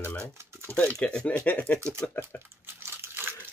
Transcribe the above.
Anime. Getting it in.